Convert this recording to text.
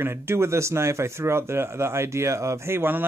Going to do with this knife. I threw out the idea of, hey, why don't